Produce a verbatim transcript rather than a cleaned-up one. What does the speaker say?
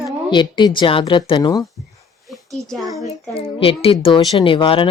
ఎట్టి జాగ్రత్తను, ఎట్టి జాగ్రత్తను, ఎట్టి దోష నివారణ.